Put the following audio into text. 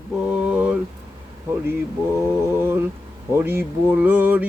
বল, Hari বল, Hari বল।